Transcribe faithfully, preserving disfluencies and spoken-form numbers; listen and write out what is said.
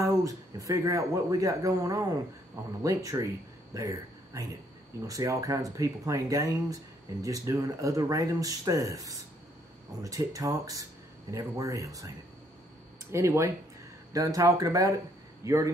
And figure out what we got going on on the link tree there, ain't it? You're gonna see all kinds of people playing games and just doing other random stuffs on the TikToks and everywhere else, ain't it? Anyway, done talking about it. You already